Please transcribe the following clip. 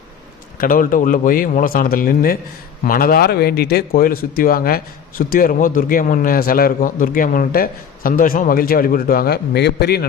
கடவுள்கிட்ட உள்ளே போய் மூலஸ்தானத்தில் நின்று மனதார வேண்டிட்டு கோயிலை சுற்றி வாங்க. சுற்றி வரும்போது துர்க்கை அம்மன் சிலை இருக்கும். துர்க்கை அம்மன்கிட்ட சந்தோஷமாக மகிழ்ச்சியாக வழிபட்டுட்டு வாங்க. மிகப்பெரிய.